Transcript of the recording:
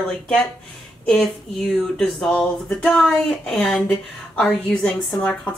Get if you dissolve the dye and are using similar